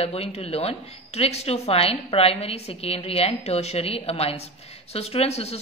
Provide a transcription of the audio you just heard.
Are going to learn tricks to find primary, secondary and tertiary amines. So students, this is